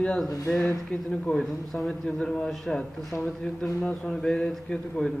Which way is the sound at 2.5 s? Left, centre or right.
Centre.